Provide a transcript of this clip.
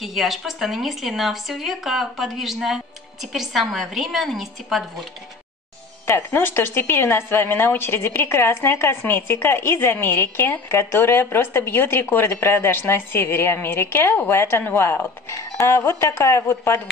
Макияж просто нанесли на все веко подвижное. Теперь самое время нанести подводку. Так, ну что ж, теперь у нас с вами на очереди прекрасная косметика из Америки, которая просто бьет рекорды продаж на севере Америки, Wet n Wild. Вот такая вот подводка.